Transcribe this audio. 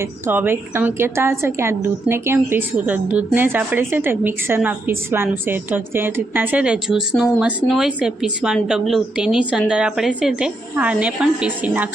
તો હવે તમે કહેતા હશો કે આ દૂધને કેમ પીસવું? તો દૂધને જ આપણે છે તે મિક્સરમાં પીસવાનું છે. તો જે રીતના છે તે જ્યુસનું મશીન હોય છે પીસવાનું ડબલું, તેની જ અંદર આપણે છે તે આને પણ પીસી નાખશું.